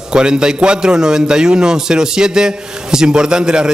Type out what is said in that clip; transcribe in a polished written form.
44 91 07. Es importante la